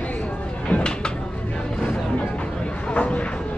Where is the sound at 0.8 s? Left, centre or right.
Left.